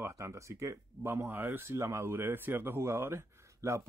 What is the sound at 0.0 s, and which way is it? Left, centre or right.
Speech, right.